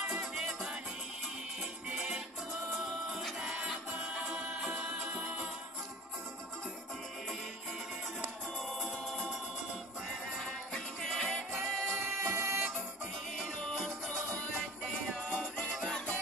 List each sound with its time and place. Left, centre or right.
0.0 s music: centre
1.9 s music: centre
2.8 s music: centre
10.7 s music: centre
12.2 s music: right
13.6 s music: centre